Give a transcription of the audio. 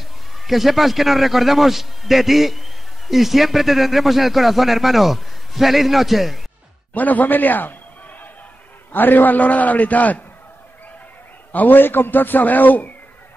Que sepas que nos recordamos de ti y siempre te tendremos en el corazón, hermano. Feliz noche. Bueno, família, ha arribat l'hora de la veritat. Avui, com tots sabeu,